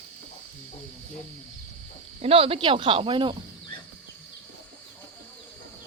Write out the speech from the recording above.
ไอ้โน่ไปเกี่ยวข้าวบ่ไอ้โน่